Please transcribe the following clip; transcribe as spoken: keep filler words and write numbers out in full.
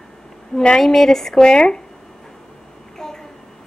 Now you made a square?